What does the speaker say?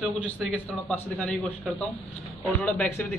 तो कुछ इस तरीके से थोड़ा पास से दिखाने की कोशिश करता हूँ और थोड़ा बैक से भी।